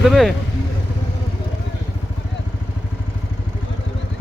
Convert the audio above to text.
দেবে।